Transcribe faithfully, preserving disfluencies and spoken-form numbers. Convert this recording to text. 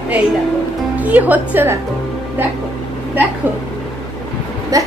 এই দেখো কি হচ্ছে, দেখো দেখো দেখো।